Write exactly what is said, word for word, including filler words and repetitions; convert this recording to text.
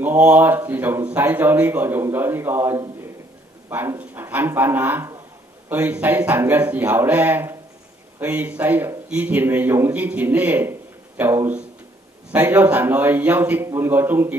我自從洗咗呢個用咗呢個粉產品啊，去洗腎嘅時候咧，去洗以前未用之前咧，就洗咗腎去休息半個鐘。